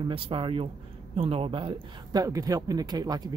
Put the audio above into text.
misfire, you'll know about it. That could help indicate, like if you